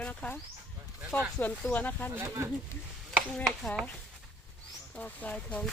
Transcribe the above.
นะคะ คอกส่วนตัวนะคะ แม่คะ คอกทรายทอง